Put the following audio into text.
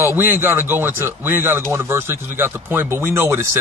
We ain't gotta go into verse 3 because we got the point, but we know what it says.